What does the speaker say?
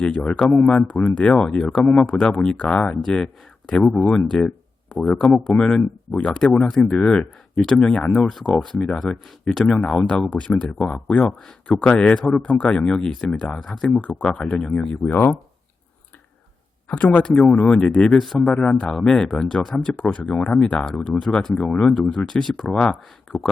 이제 10과목만 보는데요. 이제 10과목만 보다 보니까 이제 대부분 이제 뭐 10과목 보면은 뭐 약대 보는 학생들 1.0이 안 나올 수가 없습니다. 그래서 1.0 나온다고 보시면 될 것 같고요. 교과에 서류 평가 영역이 있습니다. 학생부 교과 관련 영역이고요. 학종 같은 경우는 이제 4배수 선발을 한 다음에 면접 30% 적용을 합니다. 그리고 논술 같은 경우는 논술 70%와 교과